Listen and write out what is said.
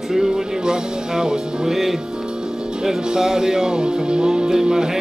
True when you're rocking the hours away. There's a party on, come on, take my hand.